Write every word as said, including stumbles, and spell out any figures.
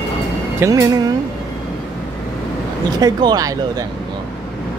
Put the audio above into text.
停停停，你可以过来了，这样。